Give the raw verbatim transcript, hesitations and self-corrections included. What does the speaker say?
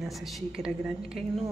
Nessa xícara grande, quem não